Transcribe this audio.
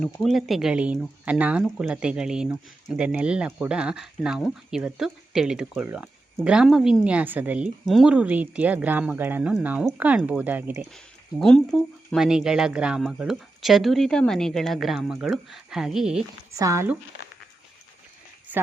ಅನುಕೂಲತೆಗಳೇನು, ಅನಾನುಕೂಲತೆಗಳೇನು, ಇದನ್ನೆಲ್ಲ ಕೂಡ ನಾವು ಇವತ್ತು ತಿಳಿದುಕೊಳ್ಳುವ. ಗ್ರಾಮ ವಿನ್ಯಾಸದಲ್ಲಿ ಮೂರು ರೀತಿಯ ಗ್ರಾಮಗಳನ್ನು ನಾವು ಕಾಣ್ಬೋದಾಗಿದೆ. ಗುಂಪು ಮನೆಗಳ ಗ್ರಾಮಗಳು, ಚದುರಿದ ಮನೆಗಳ ಗ್ರಾಮಗಳು, ಹಾಗೆಯೇ ಸಾಲು.